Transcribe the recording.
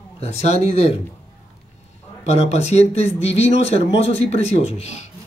La Saniderm. Para pacientes divinos, hermosos y preciosos.